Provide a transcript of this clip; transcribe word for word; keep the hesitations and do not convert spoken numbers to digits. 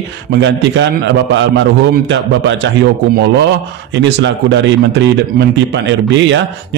Menggantikan Bapak almarhum Bapak Tjahjo Kumolo ini selaku dari Menteri Menpan R B ya.